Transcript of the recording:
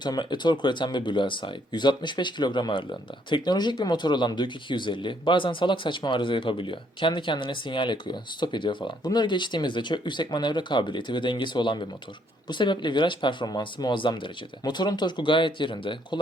Nm tork üreten bir bloğa sahip. 165 kilogram ağırlığında. Teknolojik bir motor olan Duke 250 bazen salak saçma arıza yapabiliyor. Kendi kendine sinyal yakıyor, stop ediyor falan. Bunları geçtiğimizde çok yüksek manevra kabiliyeti ve dengesi olan bir motor. Bu sebeple viraj performansı muazzam derecede. Motorun torku gayet yerinde, kolay.